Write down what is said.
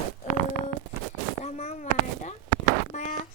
zaman vardı. Bayağı.